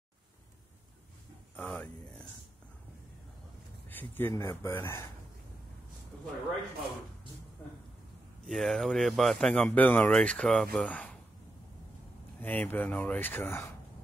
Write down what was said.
Oh yeah. She getting there, buddy. Looks like a race motor. Yeah, that what everybody think I'm building a race car, but I ain't building no race car.